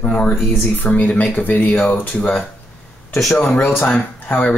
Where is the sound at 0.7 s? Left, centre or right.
Left.